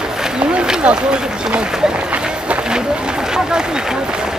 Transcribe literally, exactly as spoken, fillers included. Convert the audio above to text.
日本人はそういうことしない。無料。